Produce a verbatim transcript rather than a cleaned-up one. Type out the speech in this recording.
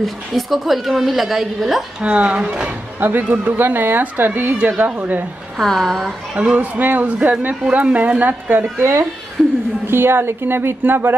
इसको खोल के मम्मी लगाएगी बोला। हाँ, अभी गुड्डू का नया स्टडी जगह हो रहा है। हाँ, अभी उसमें उस घर में पूरा मेहनत करके किया, लेकिन अभी इतना बड़ा।